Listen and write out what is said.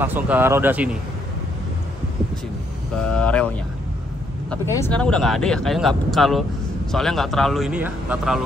Langsung ke roda sini, ke sini, ke relnya. Tapi kayaknya sekarang udah nggak ada ya, kayaknya nggak, kalau soalnya nggak terlalu ini ya, nggak terlalu.